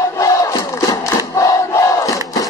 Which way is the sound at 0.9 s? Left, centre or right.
Left.